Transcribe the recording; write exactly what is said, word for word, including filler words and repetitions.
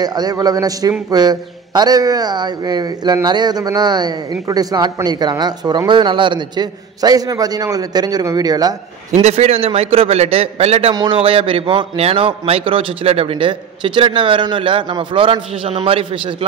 அதே போல் பார்த்தீங்கன்னா ஷ்ரிம்ப்பு நிறையவே இல்லை நிறைய இது பார்த்தீங்கன்னா இன்க்ரூடிவ்ஸ்லாம் ஆட் பண்ணியிருக்கிறாங்க. ஸோ ரொம்பவே நல்லா இருந்துச்சு. சைஸுமே பார்த்தீங்கன்னா உங்களுக்கு தெரிஞ்சிருக்கும் வீடியோவில். இந்த ஃபீடு வந்து மைக்ரோ பெல்லட்டு. பெல்லட்டை மூணு வகையாக பிரிப்போம், நேனோ, மைக்ரோ, சிச்சிலெட் அப்படின்ட்டு. சிச்சிலெட்னா வேறு ஒன்றும் இல்லை, நம்ம ஃப்ளோரான் ஃபிஷஸ் அந்த மாதிரி ஃபிஷஸ்க்குலாம்.